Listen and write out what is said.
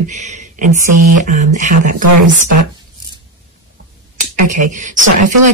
and see how that goes. But okay, so I feel like